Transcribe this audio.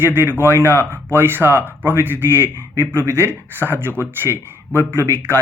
নিজেদের গয়না, পয়সা প্রভৃতি দিয়ে বিপ্লবীদের সাহায্য করছে বৈপ্লবিক কাজ।